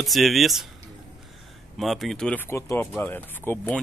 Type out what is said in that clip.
De serviço. Mas a pintura ficou top, galera. Ficou bom.